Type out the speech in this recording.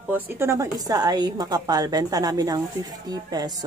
Tapos, ito namang isa ay makapal. Benta namin ng 50 pesos.